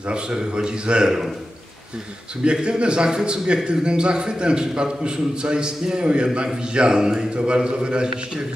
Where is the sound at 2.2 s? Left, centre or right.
Right.